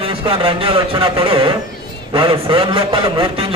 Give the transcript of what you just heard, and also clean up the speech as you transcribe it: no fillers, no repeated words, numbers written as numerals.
తీసుకొని రంజాలు వచ్చినప్పుడు వాళ్ళు ఫోన్ లోపల మూర్తిని.